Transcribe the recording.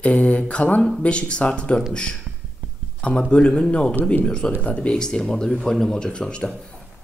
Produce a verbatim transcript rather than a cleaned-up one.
Ee, kalan beş x artı dörtmüş. Ama bölümün ne olduğunu bilmiyoruz. Oraya da hadi bir x diyelim. Orada bir polinom olacak sonuçta.